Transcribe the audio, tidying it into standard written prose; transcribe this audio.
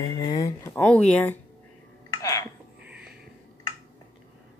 Man. Oh yeah.